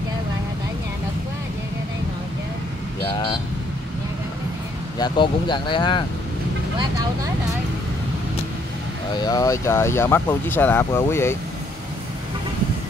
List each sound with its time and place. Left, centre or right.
3.1 s vehicle: centre
4.9 s speech: centre
9.2 s speech: centre